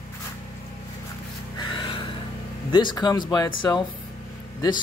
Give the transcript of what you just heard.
This comes by itself. This